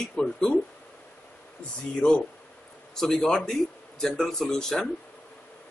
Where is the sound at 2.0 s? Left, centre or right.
Centre.